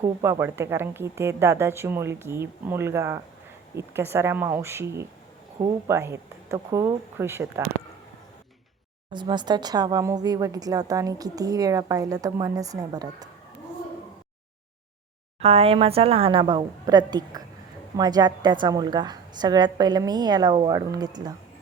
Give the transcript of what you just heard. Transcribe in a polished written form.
खूप आवडते, कारण की इथे दादाची मुलगी, मुलगा, इतक्या साऱ्या मावशी खूप आहेत, तो खूप खुश होता. आज मस्त छावा मूवी बघितला होता आणि कितीही वेळा पाहिलं तर मनच नाही भरत. हा आहे माझा लहाना भाऊ प्रतीक, माझ्या आत्याचा मुलगा. सगळ्यात पहिलं मी याला ओवाळून घेतलं.